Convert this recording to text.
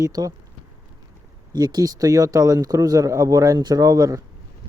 Літо. Якийсь Toyota Land Cruiser або Range Rover.